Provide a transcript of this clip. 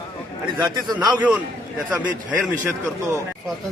आणि जातीचं नाव घेऊन त्याचा मी जाहीर निषेध करतो.